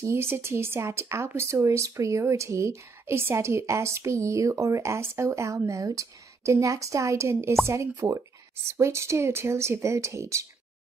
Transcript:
UCT set output source priority is set to SBU or SOL mode. The next item is setting 4. Switch to utility voltage.